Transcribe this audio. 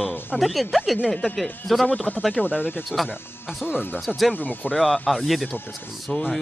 あ、だけね、だけドラムとか叩き放題よね、結構。そうですね。あ、そうなんだ。そう、全部もうこれは家で撮ってるんですけど。そう。